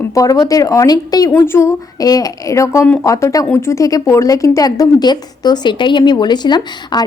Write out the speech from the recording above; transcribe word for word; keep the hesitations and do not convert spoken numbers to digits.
পর্বতের অনেকটাই উঁচু, এরকম অতটা উঁচু থেকে পড়লে কিন্তু একদম ডেথ, তো সেটাই আমি বলেছিলাম। আর।